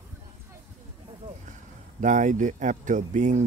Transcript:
Died after being